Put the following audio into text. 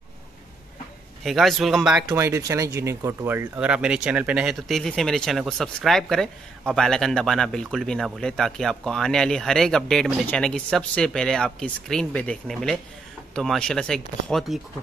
Hey guys, welcome back to my YouTube channel Unique Goat World. अगर आप मेरे channel पे नए हैं तो तेज़ी से मेरे चैनल को सब्सक्राइब करें और बेल आइकन दबाना बिल्कुल भी ना भूलें, ताकि आपको आने वाली हर एक अपडेट मेरे चैनल की सबसे पहले आपकी स्क्रीन पे देखने मिले। तो माशाल्लाह से एक बहुत ही।